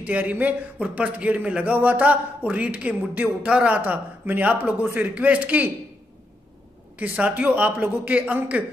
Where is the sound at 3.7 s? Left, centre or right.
Right.